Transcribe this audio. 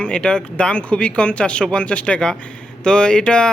এটার দাম খুবই কম, 450 টাকা। তো এটা।